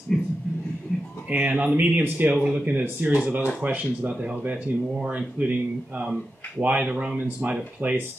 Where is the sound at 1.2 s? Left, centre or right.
Right.